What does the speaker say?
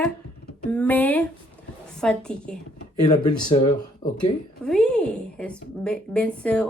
Mais fatiguée. Et la belle-sœur, ok? Oui, belle-sœur.